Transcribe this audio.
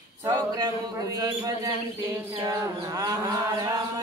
सौग्रभुक् भजन्ति च आहारं।